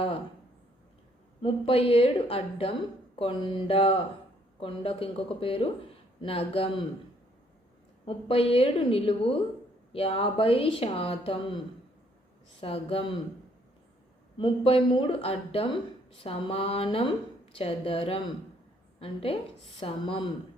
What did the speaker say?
37 అడ్డం కొండ, కొండకు ఇంకొక పేరు నగం. 37 నిలువు 50% సగం. 33 అడ్డం సమానం చదరం అంటే సమం.